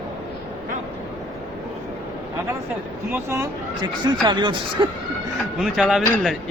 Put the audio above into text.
Tamam. Arkadaşlar Kumoso'nun çekişini çalıyoruz. Bunu çalabilirler.